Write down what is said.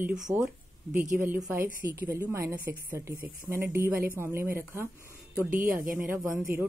Value 4, B की value 5, सी की value -636। मैंने डी वाले फॉर्मूले में रखा तो डी आ गया मेरा 10।